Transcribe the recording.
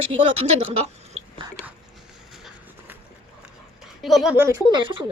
이거는 감자입니다, 감자. 이건 뭐냐면 소금이 아니라 설탕입니다.